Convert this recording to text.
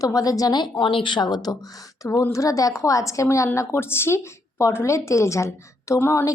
তোমাদের জানাই অনেক স্বাগত। তো বন্ধুরা দেখো, আজকে আমি রান্না করছি পটলের তেল ঝাল। তোমরা অনেক।